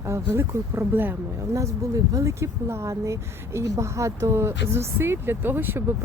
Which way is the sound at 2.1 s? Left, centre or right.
Right.